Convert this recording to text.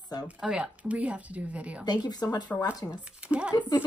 So. Oh yeah, we have to do a video. Thank you so much for watching us. Yes.